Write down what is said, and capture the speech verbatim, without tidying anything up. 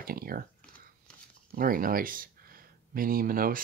Year. Very nice. Minnie Minoso.